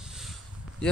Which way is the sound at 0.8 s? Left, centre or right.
Centre.